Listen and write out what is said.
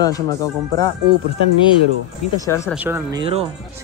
Ya me acabo de comprar. Pero está en negro. ¿Pinta llevarse la Jordan negro?